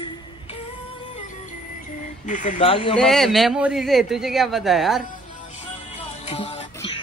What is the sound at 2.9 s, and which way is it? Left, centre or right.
A man's voice, centre.